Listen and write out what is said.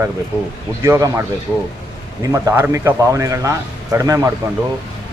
ಆಗಬೇಕು, ಉದ್ಯೋಗ ಮಾಡಬೇಕು. ನಿಮ್ಮ ಧಾರ್ಮಿಕ ಭಾವನೆಗಳನ್ನ ಕಡಿಮೆ ಮಾಡಿಕೊಂಡು.